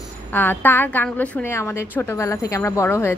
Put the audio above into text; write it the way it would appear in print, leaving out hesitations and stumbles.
তার গানগুলো শুনে আমাদের ছোটবেলা থেকে আমরা বড় হয়েছি।